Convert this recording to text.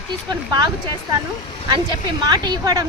తీసుకొని బాగు చేస్తాను అని చెప్పి మాట ఇవ్వడం.